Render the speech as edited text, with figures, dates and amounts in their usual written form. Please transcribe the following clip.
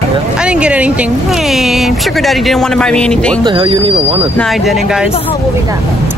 I didn't get anything. Hey, Sugar Daddy didn't want to buy me anything. What the hell? You didn't even want it. No, I didn't, guys.